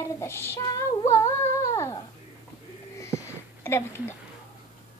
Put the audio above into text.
Out of the shower. And then we can go.